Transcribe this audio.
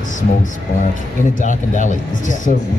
Small spike in a darkened alley. It's just so weird.